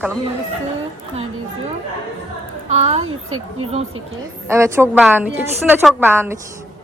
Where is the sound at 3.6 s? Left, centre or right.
Right.